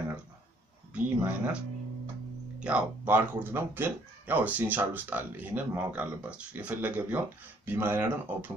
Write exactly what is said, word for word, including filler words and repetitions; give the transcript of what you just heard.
ነው። B minor ያው bar chord ነው፣ ግን ያው essential ውስጥ አለ። ይህንን ማወቅ አለባችሁ። የፈለገ ቢሆን B minor ን open።